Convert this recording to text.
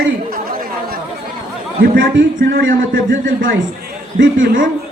இப்போட்டி சின்னோடி அமத்தூர் ஜில் boys B டீமும்.